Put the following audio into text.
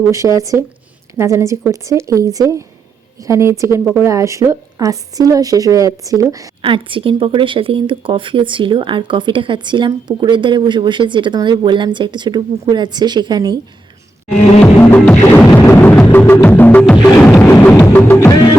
বসে আছে, নাচানাচি করছে। এই যে এখানে চিকেন পকোড়া আসছিল আর শেষ হয়ে যাচ্ছিলো। আর চিকেন পকোড়ার সাথে কিন্তু কফিও ছিল। আর কফিটা খাচ্ছিলাম পুকুরের ধারে বসে বসে, যেটা তোমাদের বললাম যে একটা ছোটো পুকুর আছে সেখানেই।